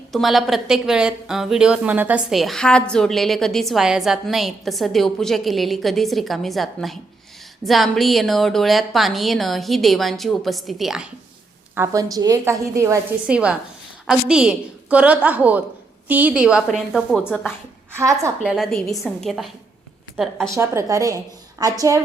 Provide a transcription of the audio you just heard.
तुम्हाला प्रत्येक वेळेत व्हिडिओत म्हणत असते, हात जोडलेले कधीच वाया जात नाही, तसं देवपूजा केलेली कधीच रिकामी जात नाही. जांभळी येणं, डोळ्यात पाणी येणं ही देवांची उपस्थिती आहे. आपण जे काही देवाची सेवा अगदी करत आहोत ती देवापर्यंत पोचत आहे, हाच आपल्याला देवी संकेत आहे. तर अशा प्रकारे आजच्या.